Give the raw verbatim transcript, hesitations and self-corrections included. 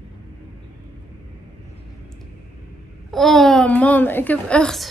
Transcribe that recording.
Oh man, ik heb echt...